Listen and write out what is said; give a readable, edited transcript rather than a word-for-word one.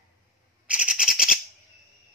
(no speech)